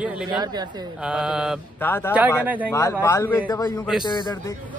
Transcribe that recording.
लेकिन क्या कहना चाहेंगे बाल को एक दफा यूं करते हुए इधर देख।